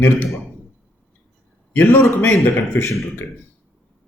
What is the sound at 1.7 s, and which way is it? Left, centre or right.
Speech, left.